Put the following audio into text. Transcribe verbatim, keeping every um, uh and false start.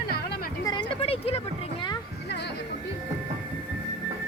இந்த ரெண்டு படி கீழே போட்டுறீங்க.